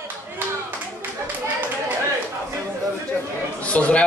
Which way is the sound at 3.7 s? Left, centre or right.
Left.